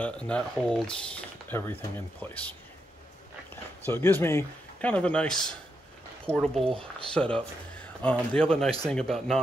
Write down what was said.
And that holds everything in place. So it gives me kind of a nice portable setup. The other nice thing about